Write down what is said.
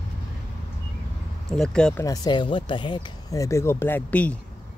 I look up and I said, what the heck? And a big old black bee.